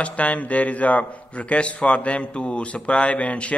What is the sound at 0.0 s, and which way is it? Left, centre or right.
A man's voice, left.